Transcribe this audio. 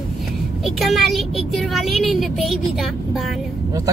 Ik durf alleen in de babybanen.